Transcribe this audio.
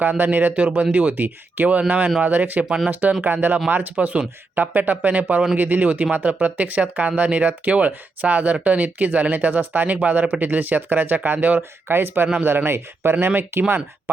कांदा निर्यातीवर बंदी होती. केवळ 99,150 टन कांद्याला मार्चपासून टप्प्याटप्प्याने परवानगी दिली होती. मात्र प्रत्यक्षात कांदा निर्यात केवळ 6,000 टन इतकीच झाल्याने त्याचा स्थानिक बाजारपेठेतील शेतकऱ्याच्या कांद्यावर काहीच परिणाम झाला नाही. परिणामी किमान.